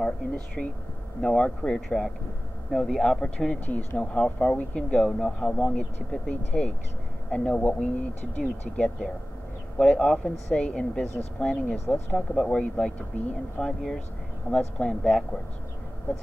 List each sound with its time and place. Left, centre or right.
0.6 s speech: centre
3.6 s speech: left
4.0 s speech: centre